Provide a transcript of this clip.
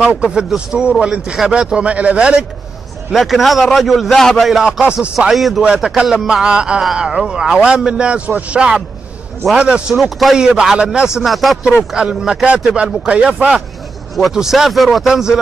موقف الدستور والانتخابات وما إلى ذلك. لكن هذا الرجل ذهب إلى أقاصي الصعيد ويتكلم مع عوام الناس والشعب، وهذا السلوك طيب على الناس أنها تترك المكاتب المكيفة وتسافر وتنزل.